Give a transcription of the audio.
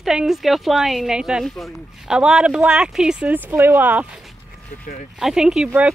Things go flying, Nathan. A lot of black pieces flew off. Okay. I think you broke.